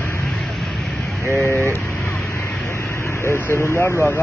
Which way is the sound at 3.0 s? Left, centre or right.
Left.